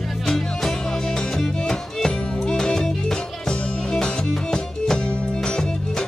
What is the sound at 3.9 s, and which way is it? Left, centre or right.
Music, centre.